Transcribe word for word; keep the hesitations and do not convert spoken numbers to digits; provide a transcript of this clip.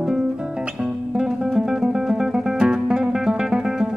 (no speech)